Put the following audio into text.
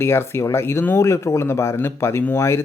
DRC ഉള്ള 200 litre കൊള്ളുന്ന ബാരലിന് 13,000.